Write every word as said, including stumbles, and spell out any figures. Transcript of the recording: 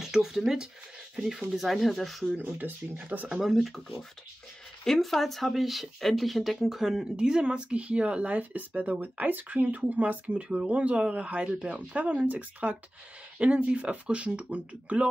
Durfte mit. Finde ich vom Design her sehr schön und deswegen hat das einmal mitgedurft. Ebenfalls habe ich endlich entdecken können, diese Maske hier, Life is Better with Ice Cream, Tuchmaske mit Hyaluronsäure, Heidelbeer und Pfefferminzextrakt, intensiv erfrischend und glow.